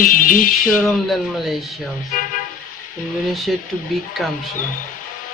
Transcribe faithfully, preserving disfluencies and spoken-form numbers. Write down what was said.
Big showroom than Malaysia also. Indonesia too big country.